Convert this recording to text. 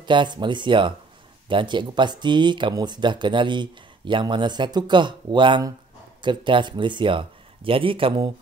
Kertas Malaysia. Dan cikgu pasti kamu sudah kenali yang mana satukah wang kertas Malaysia. Jadi kamu